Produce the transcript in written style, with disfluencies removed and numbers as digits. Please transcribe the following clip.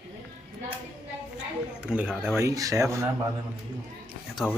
तुम दिखा दे भाई शेफ। बाद में। ये तो।